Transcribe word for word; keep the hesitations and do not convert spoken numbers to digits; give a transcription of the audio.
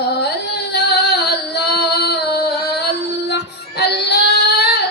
আল্লাহ আল্লাহ আল্লাহ।